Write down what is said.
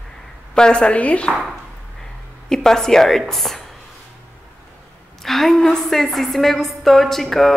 Para salir y pasear. Ay, no sé, sí me gustó, chicos.